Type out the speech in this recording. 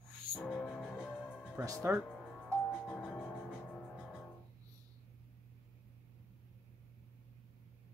Press start.